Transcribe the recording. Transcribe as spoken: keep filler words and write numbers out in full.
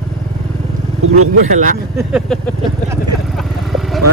ลูกลุกเมื่อละ